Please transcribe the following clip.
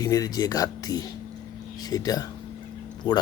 যে ঘাটতি সেটা।